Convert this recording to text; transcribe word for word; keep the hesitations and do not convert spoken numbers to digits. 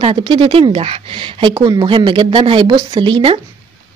هتبتدي تنجح. هيكون مهم جدا، هيبص لينا.